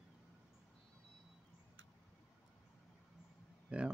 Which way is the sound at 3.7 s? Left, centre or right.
Centre.